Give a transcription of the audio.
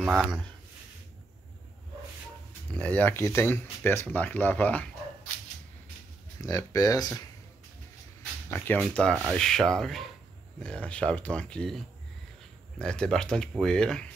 Marmer. E aqui tem peça para máquina lavar, né? Peça. Aqui é onde tá as chaves, né? As chaves estão aqui, né? Tem bastante poeira.